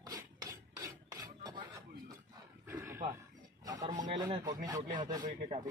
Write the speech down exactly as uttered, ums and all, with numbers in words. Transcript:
પપ્પા, કાતર મંગાવી લે ને, પગની ચોટલી હાથે પડી કે કાપી.